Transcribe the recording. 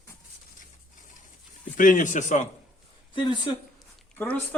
І прийнявся сам. Дивлюся, проростає.